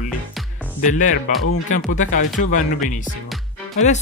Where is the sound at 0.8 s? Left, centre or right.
Centre.